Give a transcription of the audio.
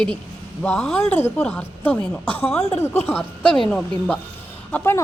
வாழ்கிறதுக்கு ஒரு அர்த்தம் வேணும், வாழ்கிறதுக்கு ஒரு அர்த்தம் வேணும் அப்படின்பா. அப்போ நான்.